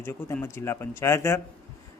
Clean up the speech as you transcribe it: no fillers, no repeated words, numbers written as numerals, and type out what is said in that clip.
આયોજકો તેમજ જિલ્લા પંચાયત.